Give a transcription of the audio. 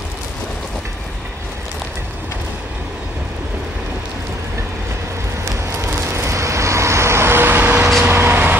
(no speech)